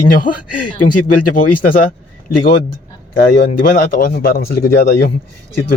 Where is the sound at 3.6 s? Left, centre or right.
Left.